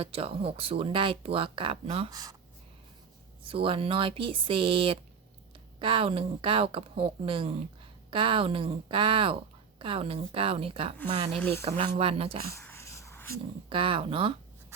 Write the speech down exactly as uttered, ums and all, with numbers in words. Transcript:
เจาะหกศูนย์ได้ตัวกลับเนาะ ส่วนนอยพิเศษ เก้าหนึ่งเก้า กับ หกหนึ่ง เก้าหนึ่งเก้า เก้าหนึ่งเก้า นี่ก็มาในเลขกำลังวันเนาะจ้ะหนึ่งเก้าเนาะ